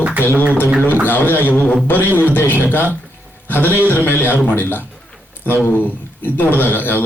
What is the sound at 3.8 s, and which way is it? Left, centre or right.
Speech, left.